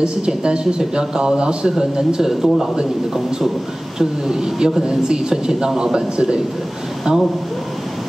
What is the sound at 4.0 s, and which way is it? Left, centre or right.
Speech, centre.